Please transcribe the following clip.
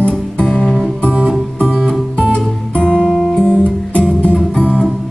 (no speech)